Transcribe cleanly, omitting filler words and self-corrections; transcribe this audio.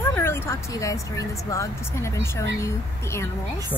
I haven't really talked to you guys during this vlog, just kind of been showing you the animals.